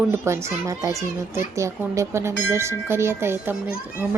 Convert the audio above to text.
કુંડ પણ છે માતાજીનો, તો ત્યાં કુંડે પણ અમે દર્શન કર્યા હતા. એ તમને હમણાં.